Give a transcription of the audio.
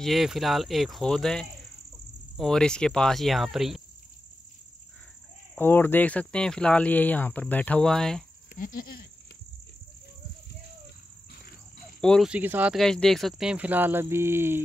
ये फ़िलहाल एक होद है और इसके पास यहाँ पर ही और देख सकते हैं फ़िलहाल ये यहाँ पर बैठा हुआ है। और उसी के साथ गाइस देख सकते हैं फ़िलहाल अभी।